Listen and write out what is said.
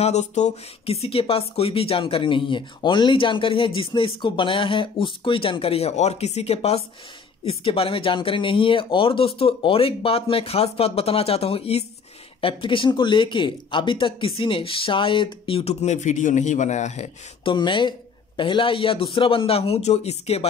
हाँ दोस्तों, किसी के पास कोई भी जानकारी नहीं है, ओनली जानकारी है जिसने इसको बनाया है उसको ही जानकारी है, और किसी के पास इसके बारे में जानकारी नहीं है। और दोस्तों और एक बात मैं खास बात बताना चाहता हूँ, इस एप्लीकेशन को लेके अभी तक किसी ने शायद यूट्यूब में वीडियो नहीं बनाया है, तो मैं पहला या दूसरा बंदा हूँ जो इसके बारे